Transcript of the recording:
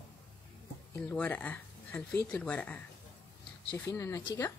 الورقة، خلفية الورقة. شايفين النتيجة؟